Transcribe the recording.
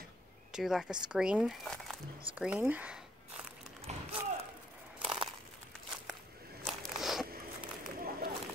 Do like a screen.